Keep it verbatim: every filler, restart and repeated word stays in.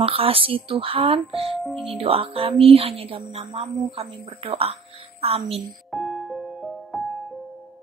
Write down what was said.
Kasih Tuhan, ini doa kami, hanya dalam namamu kami berdoa. Amin.